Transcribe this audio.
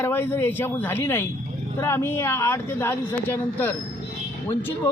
कारवाई जर याच्यावर झाली नाही तर आम्ही 8 ते 10 दिवसाच्या नंतर वंचित.